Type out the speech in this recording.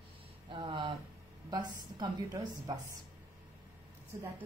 bus, computer's bus. So that